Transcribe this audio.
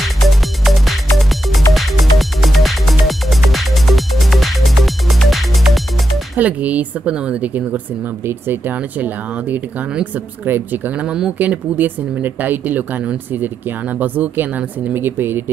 Hello guys, അപ്പോൾ നമ്മൾ വന്നിരിക്കുന്ന കുറച്ച് സിനിമ അപ്ഡേറ്റ്സ് ആയിട്ടാണ്. ചില ആദ്യമായിട്ട് കാണുകയാണെങ്കിൽ സബ്സ്ക്രൈബ് ചെയ്യുക. അങ്ങനെ മമ്മൂക്കേന്റെ പുതിയ സിനിമേന്റെ ടൈറ്റിലൊക്കെ അനൗൺസ് ചെയ്തിരിക്കുകയാണ്. ബസൂക്ക എന്നാണ് സിനിമയ്ക്ക് പേരിട്ട്.